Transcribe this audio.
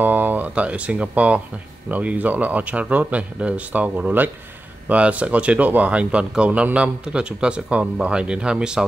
Tại Singapore này, nó ghi rõ là Orchard Road này, đây là store của Rolex. Và sẽ có chế độ bảo hành toàn cầu 5 năm, tức là chúng ta sẽ còn bảo hành đến 26.